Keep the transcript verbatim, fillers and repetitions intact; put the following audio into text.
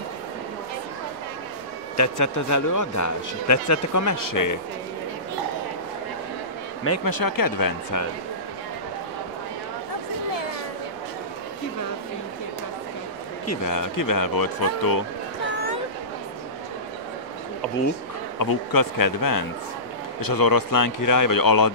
Tetszett az előadás? Tetszettek a mesék? Melyik mese a kedvenced? A Kivel fényképezkedtél? Kivel? Kivel volt fotó? A Vuk? A Vuk az kedvenc? És az Oroszlán király, vagy Aladdin?